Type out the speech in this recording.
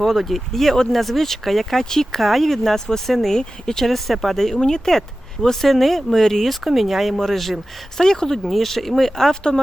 Холоді є одна звичка, яка тікає від нас восени, і через це падає імунітет. Восени ми різко міняємо режим. Стає холодніше, і ми автоматично.